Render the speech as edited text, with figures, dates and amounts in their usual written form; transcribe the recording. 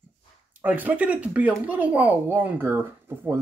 I expected it to be a little while longer before